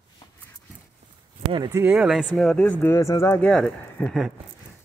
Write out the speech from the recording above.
Man, the TL ain't smelled this good since I got it.